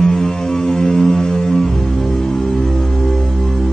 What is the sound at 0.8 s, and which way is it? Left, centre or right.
Music, left.